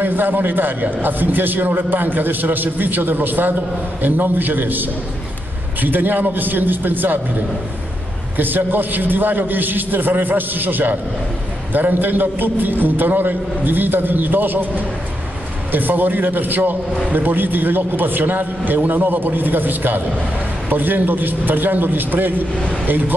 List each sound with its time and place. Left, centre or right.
0.0 s a man's voice: right
8.4 s a man's voice: right